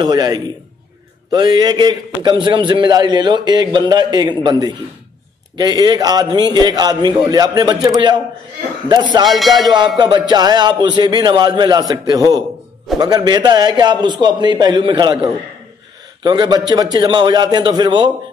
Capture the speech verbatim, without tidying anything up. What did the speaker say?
हो जाएगी। तो एक एक कम से कम जिम्मेदारी ले लो, एक बंदा एक बंदे की, कि एक आदमी एक आदमी को ले, अपने बच्चे को ले आओ। दस साल का जो आपका बच्चा है आप उसे भी नमाज में ला सकते हो, मगर बेहतर है कि आप उसको अपने ही पहलू में खड़ा करो, क्योंकि बच्चे बच्चे जमा हो जाते हैं तो फिर वो।